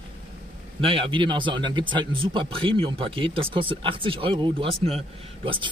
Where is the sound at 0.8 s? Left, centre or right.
Right.